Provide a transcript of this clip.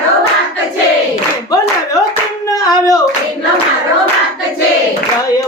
વાંક છે. બોલાવ્યો કેમ ન આવ્યો? કેટલો મારો વાંક છે. જય.